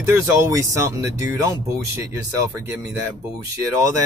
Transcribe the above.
There's always something to do. Don't bullshit yourself or give me that bullshit. All that.